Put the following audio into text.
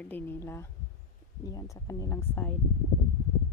Nila. Yan sa kanilang side.